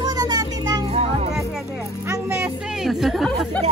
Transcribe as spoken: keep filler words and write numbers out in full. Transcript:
Muna natin ang, ang message.